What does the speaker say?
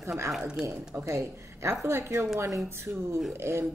Come out again, okay? I feel like you're wanting to